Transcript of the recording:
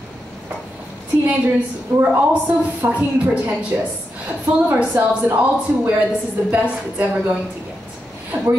Teenagers, we're all so fucking pretentious, full of ourselves and all too aware this is the best it's ever going to get. We're